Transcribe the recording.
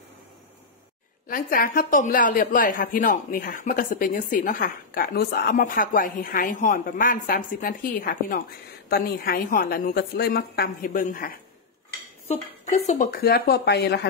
หลังจากเฮาต้มแล้วเรียบร้อยค่ะพี่น้อง นี่ค่ะ มันก็สิเป็นจั่งซี้เนาะค่ะ กะหนูจะเอามาพักไว้ให้หายร้อนประมาณ 30 นาทีค่ะพี่น้อง ตอนนี้หายร้อนแล้ว หนูก็จะเลยมาตำให้เบิ่งค่ะ ซุปคือซุปบักเขือทั่วไปนี่แหละค่ะ